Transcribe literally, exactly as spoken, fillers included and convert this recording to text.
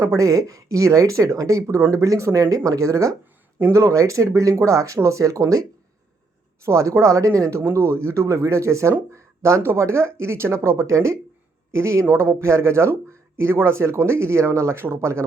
కనపడే ఈ right side, అంటే ఇప్పుడు రెండు బిల్డింగ్స్ ఉన్నాయండి మనకి ఎదురుగా. ఇందులో right side building కూడా ఆక్షన్లో సేల్కి ఉంది. సో అది కూడా ఆల్రెడీ నేను ఇంతకుముందు యూట్యూబ్లో వీడియో చేశాను. దాంతోపాటుగా ఇది చిన్న ప్రాపర్టీ అండి. ఇది నూట ముప్పై ఆరు గజాలు, ఇది కూడా సేల్కి ఉంది. ఇది ఇరవై నాలుగు లక్షల రూపాయలు.